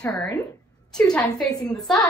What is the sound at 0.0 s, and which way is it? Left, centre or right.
A woman's voice, centre.